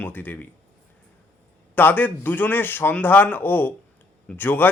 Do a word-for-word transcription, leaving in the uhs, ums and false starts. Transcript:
দেবী। তাদের দুজনের সন্ধান ও যোগাযোগ।